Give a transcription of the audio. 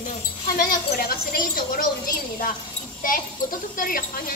화면의 고래가 쓰레기 쪽으로 움직입니다. 이때 모터 속도를 역방향.